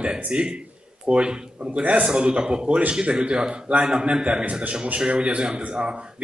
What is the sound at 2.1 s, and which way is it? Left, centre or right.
Speech, right.